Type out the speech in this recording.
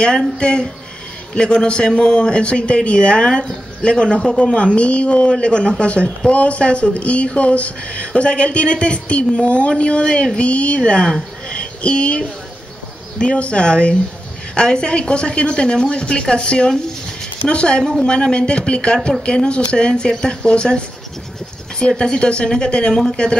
Le conocemos en su integridad, le conozco como amigo, le conozco a su esposa, a sus hijos. O sea que él tiene testimonio de vida. Y Dios sabe. A veces hay cosas que no tenemos explicación, no sabemos humanamente explicar por qué nos suceden ciertas cosas, ciertas situaciones que tenemos que atravesar.